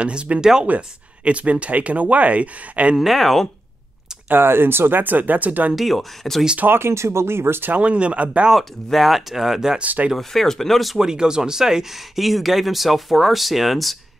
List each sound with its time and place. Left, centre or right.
0.0 s speech: right
3.0 s speech: centre
4.3 s speech: right
5.8 s speech: centre
6.6 s speech: right
6.9 s speech: right
7.8 s speech: right
8.5 s speech: centre
9.8 s speech: right
10.1 s speech: centre
11.0 s speech: centre